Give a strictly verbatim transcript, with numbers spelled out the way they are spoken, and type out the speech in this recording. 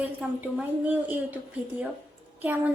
Welcome to my new YouTube video. কেমন?